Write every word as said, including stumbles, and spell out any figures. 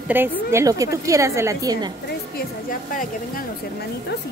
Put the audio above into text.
Tres, de lo que tú quieras de la tienda. Tres piezas, ya para que vengan los hermanitos.